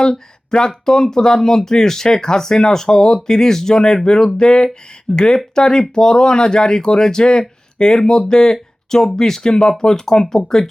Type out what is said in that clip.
প্রাক্তন প্রধানমন্ত্রী শেখ হাসিনা সহ 30 জনের বিরুদ্ধে গ্রেপ্তারি পরোয়ানা জারি করেছে। এর মধ্যে 24 কিংবা কমপক্ষে